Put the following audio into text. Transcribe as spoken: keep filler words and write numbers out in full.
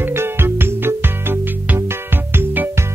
(no speech)